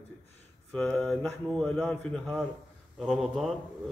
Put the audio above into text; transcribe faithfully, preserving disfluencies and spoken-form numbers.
فنحن الآن في نهار رمضان.